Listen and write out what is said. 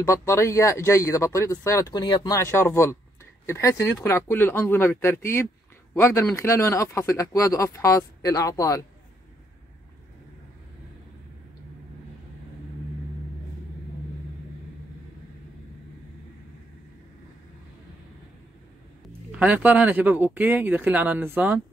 البطارية جيدة، بطارية السيارة تكون هي 12 فولت، بحيث انه يدخل على كل الأنظمة بالترتيب، وأقدر من خلاله أنا أفحص الأكواد وأفحص الأعطال. هنختار هنا شباب OK، يدخلنا على النظام.